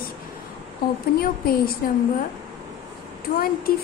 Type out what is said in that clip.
Open your page number 20.